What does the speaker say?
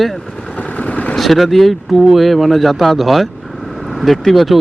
সেটা দিয়েই two way মানে যাতায়াত হয়। দেখতেই পাচ্ছ।